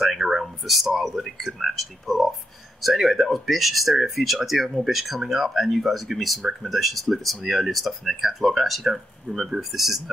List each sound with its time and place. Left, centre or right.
0.0 s speech: centre